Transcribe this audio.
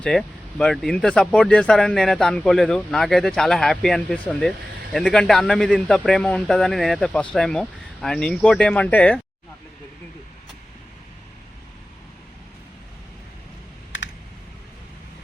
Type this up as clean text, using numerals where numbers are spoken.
But ఇంత support చేస్తారని నేనైతే అనుకోలేదు. నాకైతే చాలా హ్యాపీ అనిపిస్తుంది, ఎందుకంటే అన్న మీద ఇంత ప్రేమ ఉంటుందని నేనైతే first time. And ఇంకోటి ఏమంటే.